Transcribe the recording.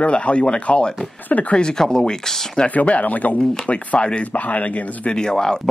Whatever the hell you want to call it. It's been a crazy couple of weeks. And I feel bad. I'm like 5 days behind on getting this video out.